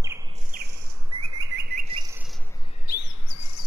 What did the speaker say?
(no speech)